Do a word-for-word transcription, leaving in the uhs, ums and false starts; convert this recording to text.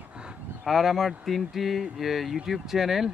আর আমার তিনটি YouTube channel.